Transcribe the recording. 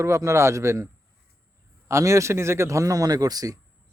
আপনারা আসবেন। আমিও এসে নিজেকে ধন্য মনে করছি।